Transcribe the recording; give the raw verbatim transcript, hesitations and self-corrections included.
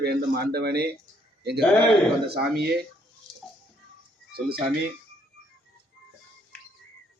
வேண்டும் ஆண்டவனே. எங்க அந்த சாமியே சொல்லு சாமி.